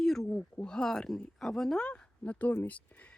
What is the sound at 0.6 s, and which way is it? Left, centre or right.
Speech, centre.